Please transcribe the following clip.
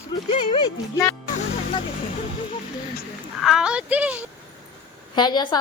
अहो ते ह्या ज्या.